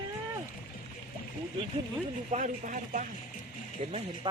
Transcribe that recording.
ดูยืนขึ้นยืนขึ้นดูปลาดูปลาดูปลา เห็นไหมเห็นปลา